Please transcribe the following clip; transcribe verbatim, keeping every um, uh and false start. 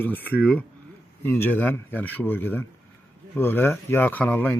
Suyu inceden, yani şu bölgeden böyle yağ kanalına.